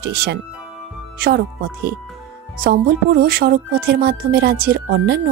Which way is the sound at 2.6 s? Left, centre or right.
Right.